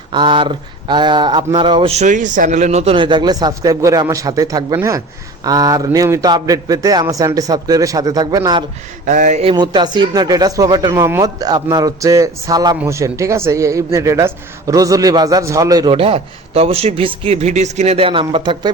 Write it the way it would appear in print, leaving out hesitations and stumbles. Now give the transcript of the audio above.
আর আপনারা অবশ্যই চ্যানেলে নতুন হয়ে থাকলে সাবস্ক্রাইব করে আমার সাথেই থাকবেন, হ্যাঁ। আর নিয়মিত আপডেট পেতে আমার চ্যানেলটি সাবস্ক্রাইবের সাথে থাকবেন। আর এই মুহূর্তে আছি ইবনে ট্রেডার্স, প্রোপাইটার মোহাম্মদ আপনার হচ্ছে সালাম হোসেন, ঠিক আছে। ইবনে ট্রেডার্স, রজলি বাজার, ঝলই রোড, হ্যাঁ। তো অবশ্যই ভিডিও স্ক্রিনে দেওয়া নাম্বার থাকবে।